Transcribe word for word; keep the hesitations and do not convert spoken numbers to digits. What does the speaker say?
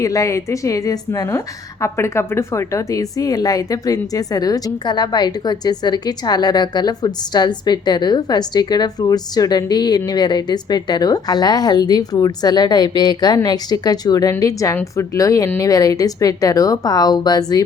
ఇలా అయితే షేర్ చేస్తున్నాను. అప్పటికప్పుడు ఫోటో తీసి ఇలా అయితే ప్రింట్ చేశారు. ఇంకా అలా బయటకు వచ్చేసరికి చాలా రకాల ఫుడ్ స్టాల్స్ పెట్టారు. ఫస్ట్ ఇక్కడ ఫ్రూట్స్ చూడండి ఎన్ని వెరైటీస్ పెట్టారు. అలా healthy fruit salad అయిపోయాక నెక్స్ట్ ఇక్కడ చూడండి జంక్ ఫుడ్ లో ఎన్ని వెరైటీస్ పెట్టారు. పావు బాజీ.